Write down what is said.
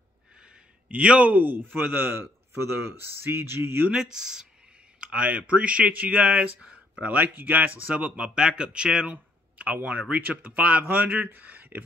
Yo, for the CGUnits, I appreciate you guys, but I like you guys to sub up my backup channel. I want to reach up to 500. If